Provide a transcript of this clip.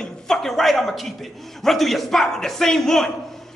You fucking right, I'ma keep it. Run through your spot with the same one.